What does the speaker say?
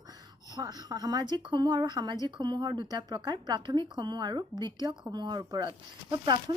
সামাজিক সমূহ আৰু সামাজিক সমূহৰ দুটা প্ৰকাৰ, প্ৰাথমিক সমূহ আৰু দ্বিতীয়ক সমূহৰ ওপৰত। তো প্ৰাথমিক।